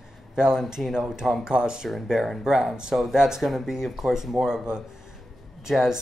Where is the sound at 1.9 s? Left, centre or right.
Centre.